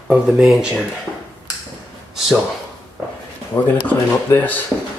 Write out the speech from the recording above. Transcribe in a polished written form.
Of the mansion. So, we're going to climb up this.